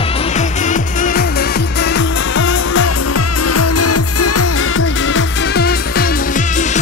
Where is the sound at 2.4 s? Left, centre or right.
Left.